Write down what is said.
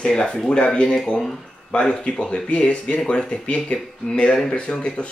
La figura viene con varios tipos de pies, viene con estos pies que me da la impresión que estos